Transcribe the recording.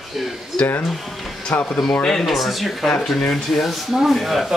Dan, top of the morning or Dan, this is your coat. Afternoon to you.